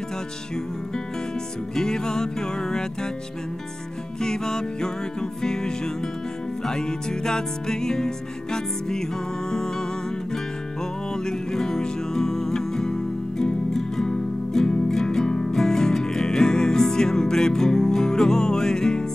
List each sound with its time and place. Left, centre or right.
1.8 s music: centre
4.2 s music: centre